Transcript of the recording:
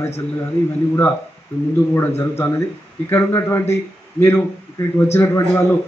కార్యాచరణలు కానీ ఇవన్నీ కూడా ముందుకు పోవడం జరుగుతున్నది. ఇక్కడ ఉన్నటువంటి మీరు ఇక్కడికి వచ్చినటువంటి వాళ్ళు.